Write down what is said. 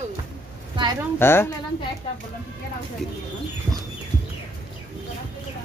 হ্যাঁ?